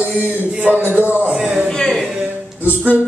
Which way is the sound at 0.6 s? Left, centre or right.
Right.